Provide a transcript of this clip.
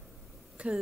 Because